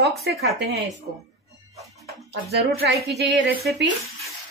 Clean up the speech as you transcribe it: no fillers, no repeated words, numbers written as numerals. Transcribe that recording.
शौक से खाते हैं इसको। आप ज़रूर ट्राई कीजिए ये रेसिपी।